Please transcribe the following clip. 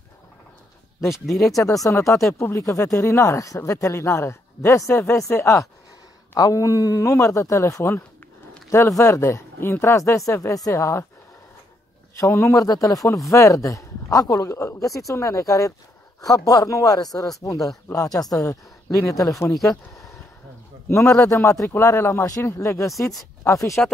Deci Direcția de Sănătate Publică Veterinară, DSVSA, au un număr de telefon, tel verde. Intrați DSVSA și au un număr de telefon verde. Acolo găsiți un nene care habar nu are să răspundă la această linie telefonică. Numerele de matriculare la mașini le găsiți afișate.